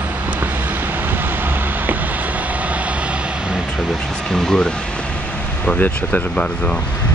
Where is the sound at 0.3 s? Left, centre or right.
Right.